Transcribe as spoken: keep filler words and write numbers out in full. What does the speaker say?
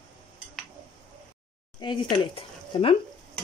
ادي تلاتة. تمام.